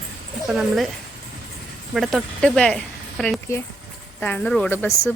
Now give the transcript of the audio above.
അപ്പോൾ നമ്മൾ ഇവിടെ തൊട്ട് ഫ്രണ്ടിക്ക് ഇതാണ് റോഡ്. ബസ്.